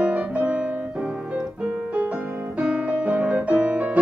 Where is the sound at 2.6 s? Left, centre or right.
Centre.